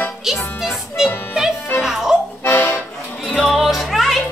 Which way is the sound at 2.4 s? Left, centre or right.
Left.